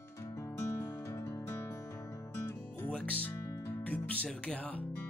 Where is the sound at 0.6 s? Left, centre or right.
Left.